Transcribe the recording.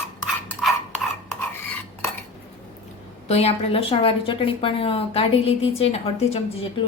તો અહીંયા આપણે લસણવાળી ચટણી પણ કાઢી લીધી છે અને અડધી ચમચી જેટલું.